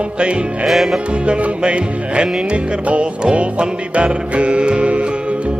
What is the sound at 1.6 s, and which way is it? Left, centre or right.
Music, right.